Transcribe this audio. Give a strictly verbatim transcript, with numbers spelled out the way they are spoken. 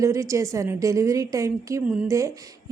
Delivery చేశాను. Delivery టైంకి ముందే.